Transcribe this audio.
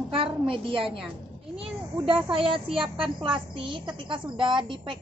Bongkar medianya. Ini udah saya siapkan plastik ketika sudah di pack.